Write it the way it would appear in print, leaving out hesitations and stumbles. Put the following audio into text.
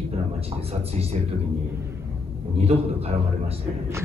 ープな街で撮影している時に2度ほど絡まれましてね。